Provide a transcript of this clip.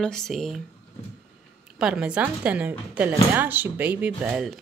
Folosi parmezan, telemea și Babybel.